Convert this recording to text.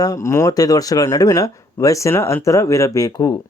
35 ವರ್ಷಗಳ ನಡುವಿನ ವಯಸ್ಸಿನ ಅಂತರವಿರಬೇಕು.